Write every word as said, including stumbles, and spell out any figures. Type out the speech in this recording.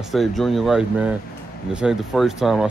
Saved Junior life, man. And this ain't the first time I